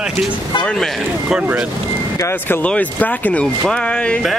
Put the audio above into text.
Corn man. Cornbread. Guys, Kaloy's back in Ubay.